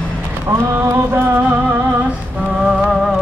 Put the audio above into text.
O basta.